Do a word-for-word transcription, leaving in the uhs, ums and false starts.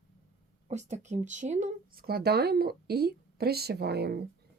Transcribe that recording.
Ось таким чином складаємо і пришиваємо.